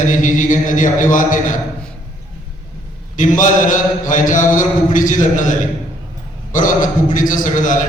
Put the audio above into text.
आणि ही जी काही नदी आपली वाहते ना, डिंभा धरण व्हायच्या अगोदर कुकडीची धरणं झाली, बरोबर ना? कुकडीचं सगळं झालं.